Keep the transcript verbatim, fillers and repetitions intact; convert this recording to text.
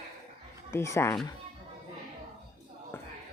ตีสาม